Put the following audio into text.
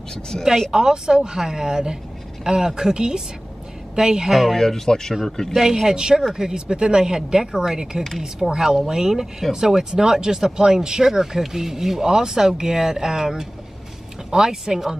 Success. They also had cookies. They had, oh yeah, just like sugar cookies. They had sugar cookies, but then they had decorated cookies for Halloween. Yeah. So it's not just a plain sugar cookie. You also get icing on